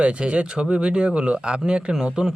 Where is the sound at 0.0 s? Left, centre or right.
Right.